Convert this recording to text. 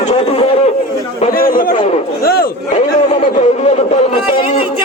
జ్యోతి గారు 10,000 రూపాయలు. ఐదవ బహుమతి 5,000 రూపాయల మొత్తాన్ని.